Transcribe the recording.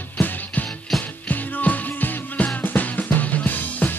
Inom himlen.